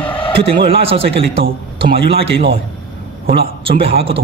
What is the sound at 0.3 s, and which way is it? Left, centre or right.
Speech, right.